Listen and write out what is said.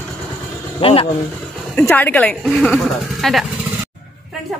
ചാടിക്കളയും. അല്ല ഫ്രണ്ട്സ്.